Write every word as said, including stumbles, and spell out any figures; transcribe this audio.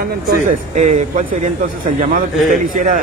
Entonces, sí. eh, ¿cuál sería entonces el llamado que usted le hiciera?